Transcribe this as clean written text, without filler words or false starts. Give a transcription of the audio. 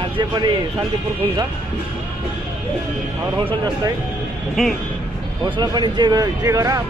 जे पनि शान्तिपूर्वक हुन्छ। हाम्रो होटल जस्तै होटलमा पनि जे गर।